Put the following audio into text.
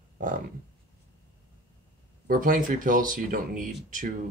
We're playing 3 pills, so you don't need to